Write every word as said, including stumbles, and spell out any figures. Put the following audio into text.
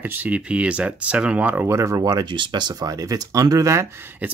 T D P is at seven watt or whatever wattage you specified. If it's under that, it's